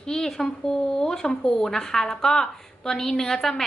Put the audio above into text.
ที่ชมพูชมพูนะคะ แล้วก็ตัวนี้เนื้อจะ matte